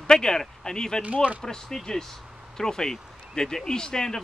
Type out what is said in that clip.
Bigger and even more prestigious trophy did the East End of